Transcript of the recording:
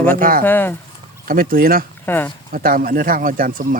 สวัสดีค่ะ กับแม่ตุ้ยเนาะ ค่ะ มาตามแนวทางของอาจารย์สมหมาย